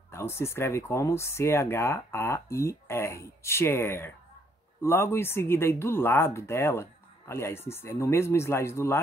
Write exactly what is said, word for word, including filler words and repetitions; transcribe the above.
Então se escreve como C H A I R, chair. Logo em seguida aí do lado dela, aliás, no mesmo slide do lado,